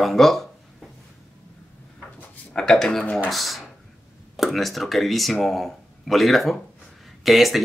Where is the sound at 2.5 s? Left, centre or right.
Centre.